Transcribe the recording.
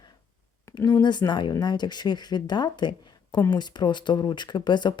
Ну, не знаю, навіть якщо їх віддати комусь просто в ручки без оплати.